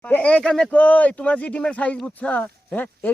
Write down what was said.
এই কারণে কই তোমার যে ডিমের সাইজ বুঝছা, হ্যাঁ?